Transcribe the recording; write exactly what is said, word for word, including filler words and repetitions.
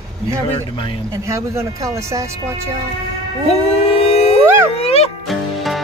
You heard the man. And how we gonna call a Sasquatch, y'all? Woo!